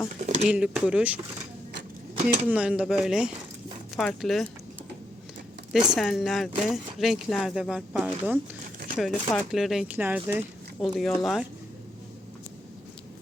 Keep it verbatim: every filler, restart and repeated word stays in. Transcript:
elli kuruş. Ve bunların da böyle farklı desenlerde, renklerde var pardon. Şöyle farklı renklerde oluyorlar.